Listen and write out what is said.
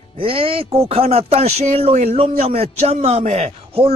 အေးကိုခန္ဓာသန့်ရှင်းလို့ရင်လွတ်မြောက်မယ်ကျန်းမာမယ်ဟို။